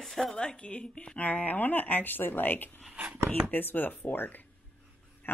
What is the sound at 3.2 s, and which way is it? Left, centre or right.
Speech, right.